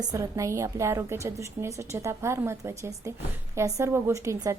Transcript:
पसरत नाही. आपल्या आरोग्याच्या दृष्टीने स्वच्छता फार महत्त्वाची असते. या सर्व गोष्टींचा.